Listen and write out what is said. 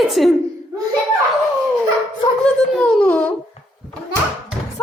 Metin? Sakladın mı onu? Ne?